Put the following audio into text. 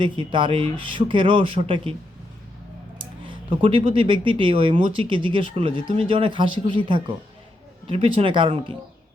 দেখি তার এই সুখের রহস্যটা কি। তো কোটিপতি ব্যক্তিটি ওই মুচিকে জিজ্ঞেস করলো যে তুমি যে অনেক হাসি খুশি থাকো, এটার পিছনে কারণ কি?